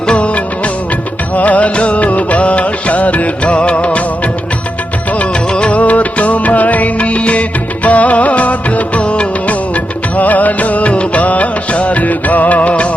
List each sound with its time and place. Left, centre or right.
1.4 s music: left
3.5 s music: left
5.7 s music: left
7.0 s music: left
10.2 s music: left